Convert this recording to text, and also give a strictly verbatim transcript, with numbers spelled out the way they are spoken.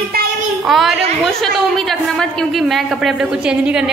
और मुझसे तो उम्मीद रखना मत, क्योंकि मैं कपड़े वपड़े कुछ चेंज नहीं करने।